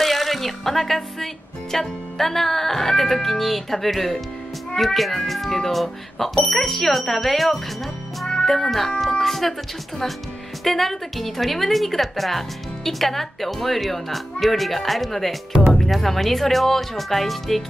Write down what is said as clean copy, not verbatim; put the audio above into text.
夜にお腹空いちゃったなーって時に食べるユッケなんですけど、お菓子を食べようかな、でもな、お菓子だとちょっとなってなる時に鶏胸肉だったらいいかなって思えるような料理があるので、今日は皆様にそれを紹介していき